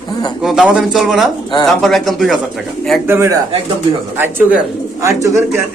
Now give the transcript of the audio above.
কোনো দামাদামি চলবে না, দাম পড়বে একদম 2000 টাকা। একদম এটা? একদম 2000। আট চোখের? আট চোখের।